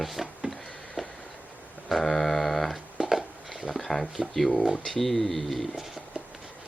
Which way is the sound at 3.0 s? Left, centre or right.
Centre.